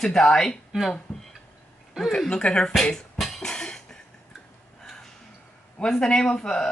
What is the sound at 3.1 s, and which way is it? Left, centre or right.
Cough, centre.